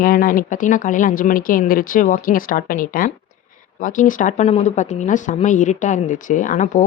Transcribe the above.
நான் இன்றைக்கி பார்த்தீங்கன்னா காலையில் 5 மணிக்கே எழுந்திரிச்சு வாக்கிங்கை ஸ்டார்ட் பண்ணிட்டேன். வாக்கிங்கை ஸ்டார்ட் பண்ணும்போது பார்த்தீங்கன்னா செம்ம இருட்டாக இருந்துச்சு. ஆனால் போக.